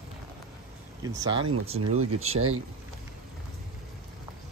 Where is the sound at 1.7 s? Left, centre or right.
Right.